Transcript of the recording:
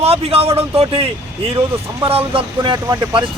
మాఫీ కావడంతో ఈరోజు సంబరాలు జరుపుకునేటువంటి పరిస్థితి.